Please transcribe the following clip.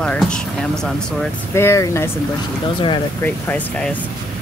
Large Amazon swords, very nice and bushy. Those are at a great price, guys.